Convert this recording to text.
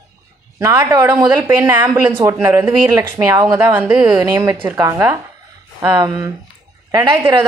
நாட்டோட முதல் பெண் ஆம்புலன்ஸ் ஓட்டுநர் வந்து வீரலட்சுமி, அவங்க தான் வந்து நியமிச்சிருக்காங்க. 2020.